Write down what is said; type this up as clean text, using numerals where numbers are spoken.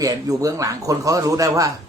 ลี่ยนอยู่เบื้องหลังคนเขาก็รู้ได้ว่า